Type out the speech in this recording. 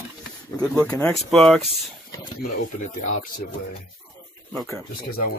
Good looking Xbox. I'm going to open it the opposite way. Okay. Just because I want.